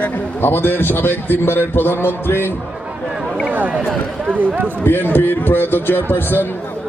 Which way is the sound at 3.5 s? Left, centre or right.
Right.